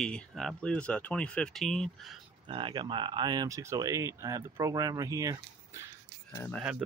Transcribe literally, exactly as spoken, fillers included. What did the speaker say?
I believe it's a twenty fifteen. I got my I M six oh eight. I have the programmer here, and I have the